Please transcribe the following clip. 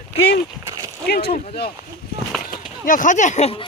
게임 참. 야, 가자.